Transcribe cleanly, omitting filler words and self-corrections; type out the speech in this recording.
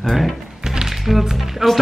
All right. Let's open.